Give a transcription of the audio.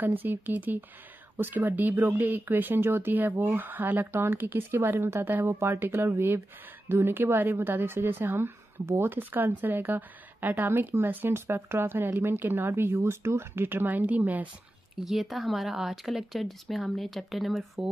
Conceive की थी। उसके बाद de Broglie equation जो होती है वो इलेक्ट्रॉन की किसके बारे में बताता है, वो पार्टिकल और वेव दोनों के बारे में बताते हैं, इस वजह से हम बोथ इसका आंसर आएगा। Atomic emission spectra of an element can not be use to determine the mass. ये था हमारा आज का लेक्चर जिसमें हमने चैप्टर नंबर 4।